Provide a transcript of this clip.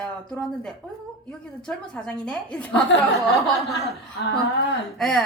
들어왔는데 어이구 여기는 젊은 사장이네 이렇게 하더라고. 아, 예.